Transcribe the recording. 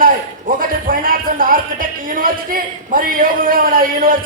ఒకటి fine arts and architect university మరియు Yogi Vemana university.